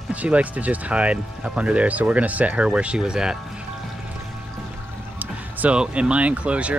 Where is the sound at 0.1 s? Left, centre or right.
Right.